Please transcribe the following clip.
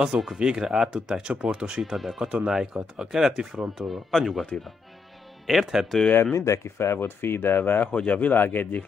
Azok végre át tudták csoportosítani a katonáikat a keleti frontról a nyugatira. Érthetően mindenki fel volt feedelve, hogy a világ egyik.